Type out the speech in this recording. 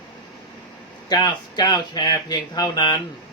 99 แชร์เพียงเท่านั้น